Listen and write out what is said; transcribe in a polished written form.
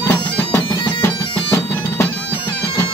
(no speech)